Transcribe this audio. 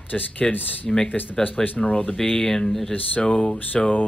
Just kids, you make this the best place in the world to be, and it is so, so